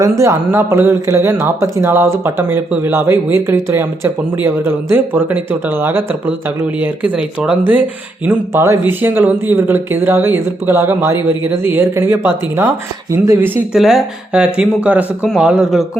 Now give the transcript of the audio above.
தொடர்ந்து அண்ணா பல்கலைக்கழக 44வது பட்டமளிப்பு விழாவை உயர்கல்வித்துறை அமைச்சர் பொன்முடி அவர்கள் வந்து புறக்கணித்து விட்டதாக தற்பொழுது தகவல் வெளியாக இருக்குது. இதனைத் தொடர்ந்து இன்னும் பல விஷயங்கள் வந்து இவர்களுக்கு எதிராக எதிர்ப்புகளாக மாறி வருகிறது. ஏற்கனவே பார்த்தீங்கன்னா இந்த விஷயத்தில் திமுக அரசுக்கும் ஆளுநர்களுக்கும்